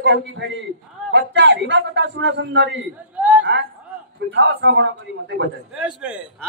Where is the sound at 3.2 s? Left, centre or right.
Centre.